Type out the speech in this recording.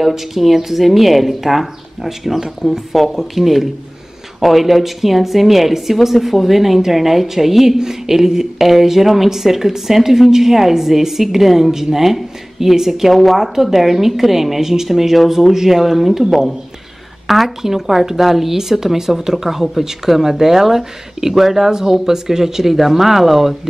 É o de 500 ml, tá? Acho que não tá com foco aqui nele. Ó, ele é o de 500 ml. Se você for ver na internet aí, ele é geralmente cerca de R$ 120, esse grande, né? E esse aqui é o Atoderm Creme. A gente também já usou o gel, é muito bom. Aqui no quarto da Alice, eu também só vou trocar a roupa de cama dela e guardar as roupas que eu já tirei da mala, ó.